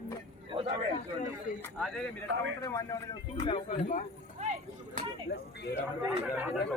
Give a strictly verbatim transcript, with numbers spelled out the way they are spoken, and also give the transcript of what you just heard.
అదే మీరు ఎట్లా ఉంటారో.